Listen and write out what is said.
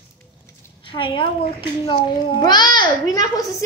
Hi, I'm working on. Bruh, we're not supposed to see.